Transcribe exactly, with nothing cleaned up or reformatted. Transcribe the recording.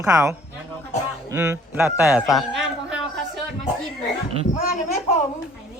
เขา งานของเขาเจ้า อืมแล้วแต่ซะ งานของเฮาเขาเชิญมากินเนาะ มาเลยแม่ผม ไอ้นี่